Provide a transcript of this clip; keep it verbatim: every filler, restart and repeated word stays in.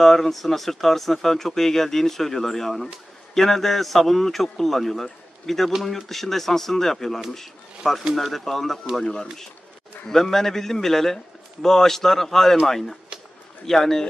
Ağrısına, sırt ağrısına falan çok iyi geldiğini söylüyorlar yağının. Genelde sabununu çok kullanıyorlar. Bir de bunun yurt dışında esansını da yapıyorlarmış. Parfümlerde falan da kullanıyorlarmış. Ben beni bildim bileli bu ağaçlar halen aynı. Yani.